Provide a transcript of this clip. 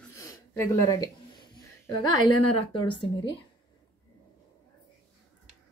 ರೆಗ್ಯುಲರಾಗಿ. ಇವಾಗ ಐಲೈನರ್ ಹಾಕಿ ತೋರಿಸ್ತೀನಿ ರೀ.